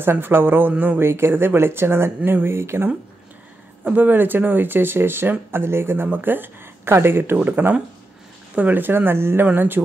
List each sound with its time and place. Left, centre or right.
0.0 s speech: right
3.8 s speech: right
7.3 s speech: right